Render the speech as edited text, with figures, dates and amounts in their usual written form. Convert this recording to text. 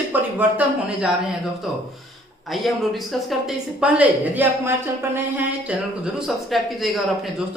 परिवर्तन होने जा रहे हैं दोस्तों। आइए हम लोग डिस्कस करते हैं। इससे पहले यदि आप हमारे चैनल पर नए हैं, चैनल को जरूर सब्सक्राइब कीजिएगा और अपने दोस्तों।